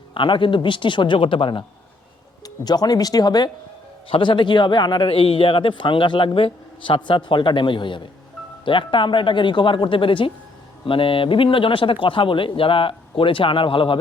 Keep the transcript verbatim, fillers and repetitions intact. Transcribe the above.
আনার কিন্তু বৃষ্টি সহ্য করতে পারে না। যখনই বৃষ্টি হবে সাথে সাথে কী হবে, আনারের এই জায়গাতে ফাঙ্গাস লাগবে, সাথ সাথ ফলটা ড্যামেজ হয়ে যাবে। তো একটা আমরা এটাকে রিকভার করতে পেরেছি, মানে বিভিন্ন জনের সাথে কথা বলে যারা করেছে আনার ভালোভাবে।